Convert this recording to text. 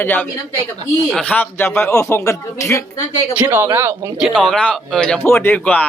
อย่า มีน้ำใจกับพี่ ครับ อย่าไป โอ้ ผมก็ มีน้ำใจกับ คิดออกแล้ว ผมคิดออกแล้ว เออ อย่าพูดดีกว่า